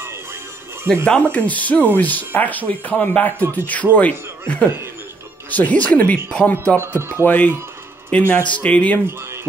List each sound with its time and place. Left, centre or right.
1.0 s speech: centre
6.8 s speech: right
7.2 s speech: left